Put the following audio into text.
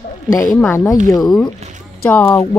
để mà nó giữ cho.